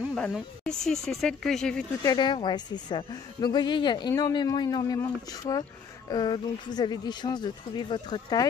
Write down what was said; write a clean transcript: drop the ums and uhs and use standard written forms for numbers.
Non, bah non. Ici, c'est celle que j'ai vue tout à l'heure. Ouais, c'est ça. Donc, vous voyez, il y a énormément, énormément de choix. Donc, vous avez des chances de trouver votre taille.